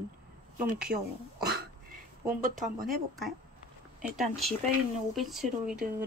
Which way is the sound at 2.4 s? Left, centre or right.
Centre.